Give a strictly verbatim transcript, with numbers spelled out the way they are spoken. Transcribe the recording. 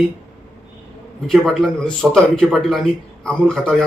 विखे पाटीलांनी, म्हणजे स्वतः विखे पाटील आणि अमोल खताळ.